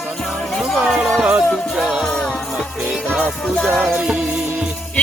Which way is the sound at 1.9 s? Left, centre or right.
Centre.